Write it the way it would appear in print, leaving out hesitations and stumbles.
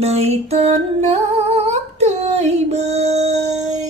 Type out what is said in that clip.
Này tan nát tơi bời.